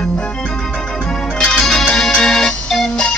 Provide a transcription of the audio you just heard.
(no speech)